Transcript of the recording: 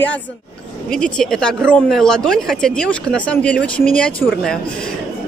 Видите, это огромная ладонь, хотя девушка на самом деле очень миниатюрная.